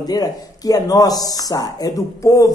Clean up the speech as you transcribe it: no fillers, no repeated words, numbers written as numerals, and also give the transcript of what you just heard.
Bandeira que é nossa, é do povo.